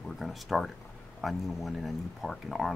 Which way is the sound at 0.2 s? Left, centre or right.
Centre.